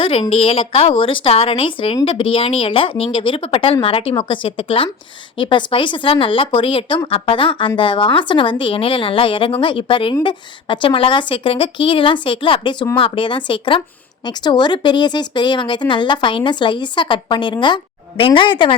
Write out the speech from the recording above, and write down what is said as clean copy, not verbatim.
2 ஏலக்காய், ஒரு star anise, 2 biryani இலை. நீங்கள் விருப்பப்பட்டால் மராட்டி மொக்கை சேர்த்துக்கலாம். இப்போ ஸ்பைசஸ்லாம் நல்லா பொரியட்டும். அப்போ தான் அந்த வாசனை வந்து எண்ணெயில் நல்லா இறங்குங்க. இப்போ 2 பச்சை மிளகா சேர்க்குறேங்க. கீரைலாம் சேர்க்கல, அப்படியே சும்மா அப்படியே தான் சேர்க்குறேன். நெக்ஸ்ட்டு ஒரு பெரிய சைஸ் பெரிய வெங்காயத்தை நல்லா ஃபைனாக ஸ்லைஸாக கட் பண்ணிடுங்க. வெங்காயத்தை.